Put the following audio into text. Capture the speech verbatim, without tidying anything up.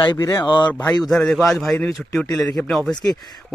चाय पी रहे हैं और भाई उधर है, देखो आज भाई ने भी छुट्टी उट्टी ले रखी है अपने ऑफिस की।